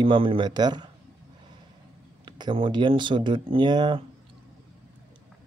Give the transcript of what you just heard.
mm. Kemudian sudutnya.